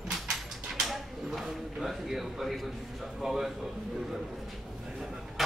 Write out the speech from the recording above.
बस ये ऊपर ही कुछ रखा हुआ है, उसको दूर कर दो।